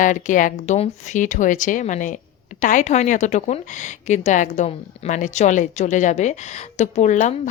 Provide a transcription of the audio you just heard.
আর কি একদম ফিট হয়েছে, মানে টাইট হয়নি এতটুকুন, কিন্তু একদম মানে চলে চলে যাবে। তো পরলাম।